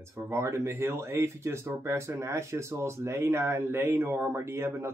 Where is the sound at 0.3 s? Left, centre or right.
Right.